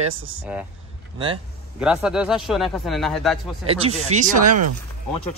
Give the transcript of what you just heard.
Peças. É. Né? Graças a Deus achou, né, Castanheira? Na realidade, se você É difícil, aqui, ó, né, meu? Ontem eu